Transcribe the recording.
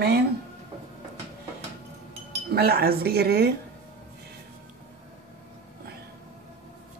كمان ملعقة صغيرة.